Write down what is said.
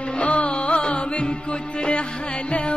من كتر حلاوة.